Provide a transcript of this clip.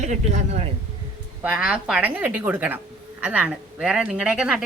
കെട്ടുക എന്ന് പറയുന്നത്. ആ പടങ്ങ് കെട്ടി കൊടുക്കണം, അതാണ്. വേറെ നിങ്ങളുടെയൊക്കെ നാട്ടിൽ.